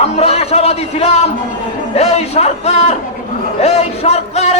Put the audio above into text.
আমরা আশাবাদী ছিলাম এই সরকার।